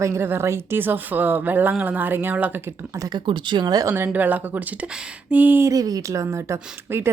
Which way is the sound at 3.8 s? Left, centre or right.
Right.